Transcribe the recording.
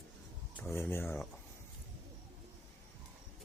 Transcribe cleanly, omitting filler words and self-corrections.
တော်များများတော့။